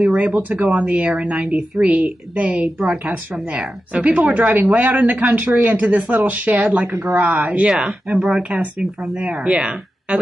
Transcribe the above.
We were able to go on the air in 93, they broadcast from there. So people were driving way out in the country into this little shed like a garage. Yeah. And broadcasting from there. Yeah.